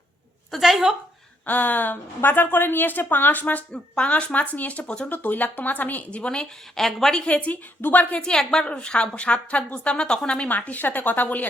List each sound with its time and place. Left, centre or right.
0.5 s a sound: centre
1.5 s a woman's voice: left
3.7 s a woman's voice: left
5.1 s a woman's voice: left
6.1 s a woman's voice: left
6.7 s a woman's voice: centre; by 8.2 s left
8.4 s a woman's voice: centre
10.5 s a woman's voice: left